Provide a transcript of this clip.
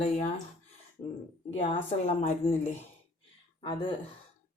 ഗ്യാസുള്ള മരുന്നില്ലേ, അത്.